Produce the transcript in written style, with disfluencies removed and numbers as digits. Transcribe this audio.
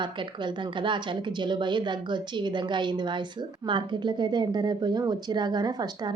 మార్కెట్కి వెళ్తాం కదా, ఆ చలికి జలుబయ్యి దగ్గు వచ్చి ఈ విధంగా అయ్యింది వాయిస్. మార్కెట్లోకి అయితే ఎంటర్ అయిపోయాం. వచ్చి రాగానే ఫస్ట్.